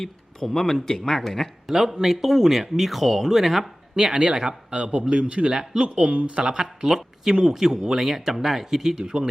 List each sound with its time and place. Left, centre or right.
0.0 s a man's voice: centre
1.7 s a man's voice: centre
3.9 s a man's voice: right
6.4 s speech: centre